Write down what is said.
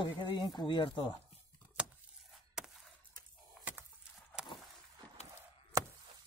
Que quede bien cubierto.